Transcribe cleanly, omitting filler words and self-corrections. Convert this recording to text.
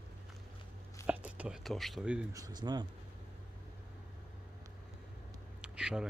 Eto, to je to što vidim, što znam. Šaren.